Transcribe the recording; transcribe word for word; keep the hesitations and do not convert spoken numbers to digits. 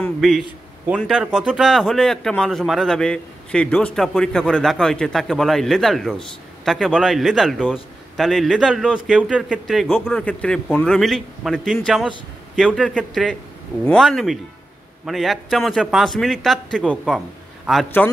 বিষ কোনটার কতটা হলে একটা মানুষ মারা যাবে সেই ডোজটা পরীক্ষা করে দেখা হয়েছে, তাকে বলা হয় লেদাল ডোজ, তাকে বলা হয় লেদাল ডোজ। তাহলে লেদাল ডোজ কেউটের ক্ষেত্রে, গোখরোর ক্ষেত্রে পনেরো মিলি মানে তিন চামচ, কেউটের ক্ষেত্রে ওয়ান মিলি মানে এক চামচে পাঁচ মিলি, তার থেকেও কম। আর চন্দ্র।